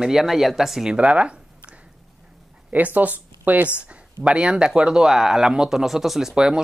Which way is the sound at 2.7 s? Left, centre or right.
Right.